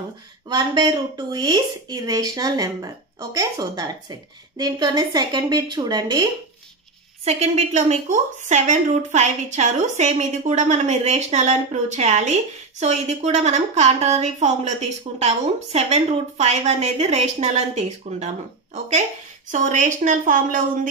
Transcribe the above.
1 by root 2 is irrational number. Okay, so that's it. దీంట్లోనే second bit చూడండి. Second బిట్లో మీకు 7 √5 ఇచ్చారు. సేమ్ ఇది కూడా మనం ఇర్రేషనల్ అని ప్రూవ్ చేయాలి. సో ఇది కూడా మనం కాంట్రరీ ఫామ్లో తీసుకుంటాము. 7 √5 అనేది రేషనల్ అని తీసుకుంటాము. Okay, so rational ఫామ్లో ఉంది.